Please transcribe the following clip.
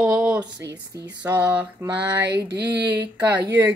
Sisi sok mai di ka.